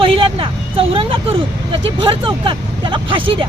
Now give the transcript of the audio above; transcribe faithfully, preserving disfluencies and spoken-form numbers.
पहिल्यांदा चौरंगा करून त्याची भर चौकात त्याला फाशी द्या.